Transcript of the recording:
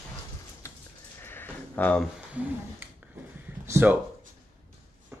So.